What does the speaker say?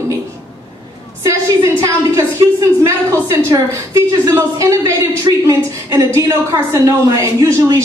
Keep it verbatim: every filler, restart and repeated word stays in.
Me. Says she's in town because Houston's medical center features the most innovative treatment in adenocarcinoma, and usually